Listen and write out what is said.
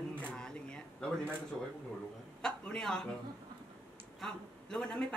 จ๋าอะไรเงี้ย แล้ววันนี้แม่จะโชว์ให้พวกหนูรู้ไหม อ่ะวันนี้เหรอ เออ อ้าวแล้ววันนั้นไม่ไป